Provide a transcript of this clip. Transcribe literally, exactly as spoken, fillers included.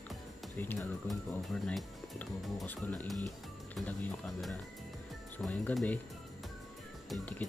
So yun nga, gagawin ko overnight. So bukas ko na ilalagay yung camera. So ngayong gabi, idikit.